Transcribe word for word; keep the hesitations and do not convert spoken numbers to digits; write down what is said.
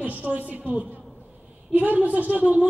Щось і тут. І вернуся ще до одної.